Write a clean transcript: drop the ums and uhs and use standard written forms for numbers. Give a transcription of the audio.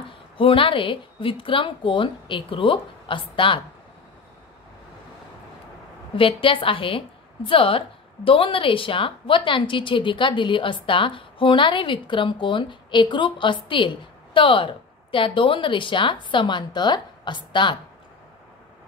होणारे व्युत्क्रम कोन एकरूप असतात. व्यत्यास आहे, जर दोन रेषा व त्यांची छेदिका दिली असता होणारे व्युत्क्रम कोन एकरूप असतील तर त्या दोन रेषा समांतर असतात.